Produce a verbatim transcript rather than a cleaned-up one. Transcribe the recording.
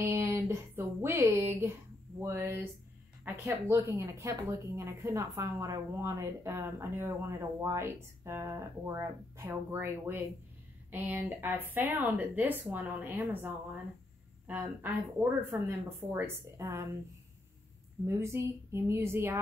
And the wig was, I kept looking and I kept looking and I could not find what I wanted. Um, I knew I wanted a white uh, or a pale gray wig. And I found this one on Amazon. Um, I've ordered from them before. It's um, Muzi, M U Z I.